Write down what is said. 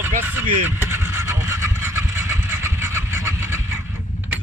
Gas zu geben.